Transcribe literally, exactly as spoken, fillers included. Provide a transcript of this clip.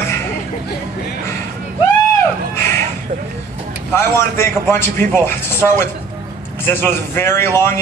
I want to thank a bunch of people. To start with, this was a very long.